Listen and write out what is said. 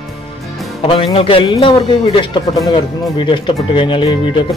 അപ്പോൾ നിങ്ങൾക്ക് എല്ലാവർക്കും ഈ വീഡിയോ ഇഷ്ടപ്പെട്ടെന്ന് കരുതുന്നു. വീഡിയോ ഇഷ്ടപ്പെട്ട് കഴിഞ്ഞാൽ ഈ വീഡിയോക്ക്